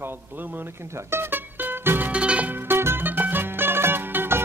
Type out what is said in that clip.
Called Blue Moon of Kentucky.